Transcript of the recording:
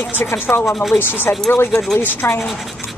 To control on the leash. She's had really good leash training.